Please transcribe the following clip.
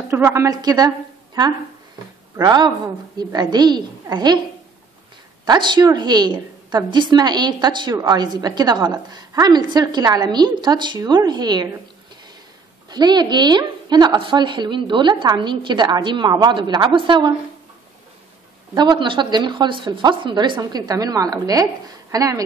شطور عمل كده؟ ها، برافو، يبقى دي اهي touch your hair. طب دي اسمها إيه؟ touch your eyes، يبقى كده غلط. هعمل circle على مين؟ touch your hair. Play a game. هنا الأطفال الحلوين دولت عاملين كده قاعدين مع بعض وبيلعبوا سوا. دوت نشاط جميل خالص في الفصل، المدرسة ممكن تعمله مع الأولاد. هنعمل.